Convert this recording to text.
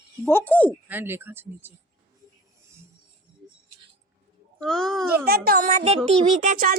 Goku. হ্যাঁ, লেখা আছে নিচে। যেটা তোমাদের টিভিতে চলে।